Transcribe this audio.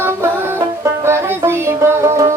আমার জীবন।